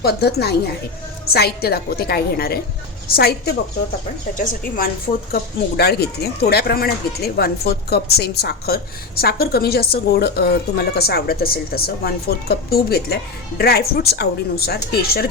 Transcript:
पद्धत नाही आहे. साहित्य दाखवते काय घेणार आहे. साहित्य बघतो आपण. त्याच्यासाठी 1/4 कप मूगडाळ घेतली, थोड्या प्रमाणात घेतले. 1/4 कप सेम साखर, साखर कमी जास्त गोड तुम्हाला कसं आवडत असेल तसं. 1/4 कप तूप घेतलं आहे, ड्रायफ्रूट्स आवडीनुसार, केशर.